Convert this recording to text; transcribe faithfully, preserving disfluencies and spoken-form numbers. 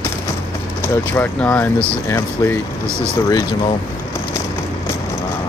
Go track nine, this is Amfleet. This is the regional. Uh,